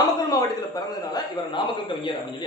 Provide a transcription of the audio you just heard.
நாமக்கல் மாவட்டத்தில் பிறந்ததுனால இவர் நாமக்கல் கவிஞர் அப்படின்னு சொல்லி.